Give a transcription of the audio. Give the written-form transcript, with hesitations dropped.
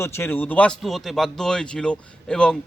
ছেড়ে উদ্বাস্তু হতে বাধ্য হয়েছিল এবং।